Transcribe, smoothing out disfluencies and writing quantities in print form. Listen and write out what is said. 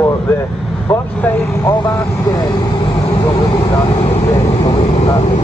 For the first time of asking. So we